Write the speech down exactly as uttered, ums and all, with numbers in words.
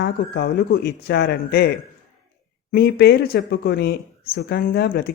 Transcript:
నాకు కౌలుకు ఇచ్చారంటే మీ పేరు చెప్పుకొని సుఖంగా బ్రతి.